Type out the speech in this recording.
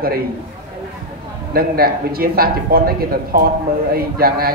កូរី និងអ្នកវិទ្យាសាស្ត្រជប៉ុននេះគេទៅថតមើលអីយ៉ាងណា។